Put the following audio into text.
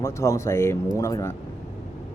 ฟักทองใส่หมูเนาะพี่น้อง